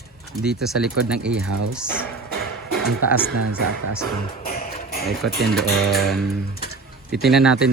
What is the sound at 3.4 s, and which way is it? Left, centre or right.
Speech, right.